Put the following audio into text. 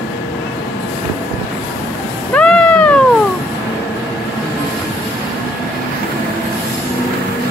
No!